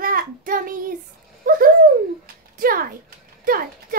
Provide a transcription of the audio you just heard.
That, dummies! Woohoo! Die! Die! Die!